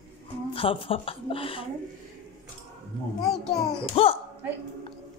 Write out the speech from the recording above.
Papa.